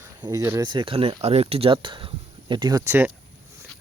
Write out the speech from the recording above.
এই যে রয়েছে এখানে আরও একটি জাত, এটি হচ্ছে।